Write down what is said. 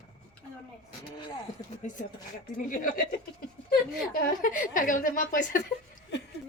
কালকে বলছে, মা পয়সা দে।